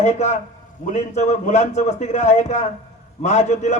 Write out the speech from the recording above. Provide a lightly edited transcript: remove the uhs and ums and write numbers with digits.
आहे का? मुलींचं मुलांचं वसतिगृह आहे का? महाज्योतीला.